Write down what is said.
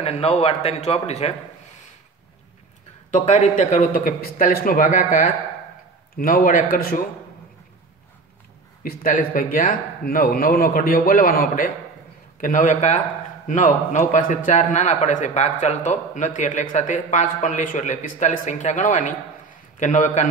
અને 9 વાર્તાની ચોપડી છે. તો કઈ રીતે કરવું? તો કે 45નો ભાગાકાર 9 વડે કરશું. 45 ભાગ્યા 9, 9નો ઘડિયો બોલવાનો આપણે કે 9 એકા 9, 9 પાસે 4 નાના પડે છે, ભાગ ચાલતો નથી, એટલે એક સાથે 5 પણ લઈશું, એટલે 45 સંખ્યા ગણવાની કે 9 એકા.